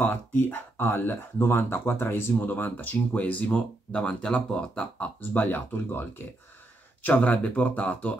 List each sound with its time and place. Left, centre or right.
0.0 s speech: left